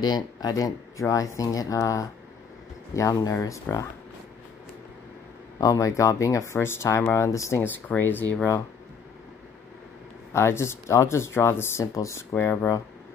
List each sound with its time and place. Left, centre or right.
0.0 s speech: left
5.6 s speech: left
7.6 s speech: left
10.3 s speech: left